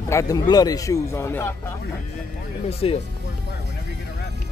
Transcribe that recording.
Got them bloody shoes on there. Let me see it.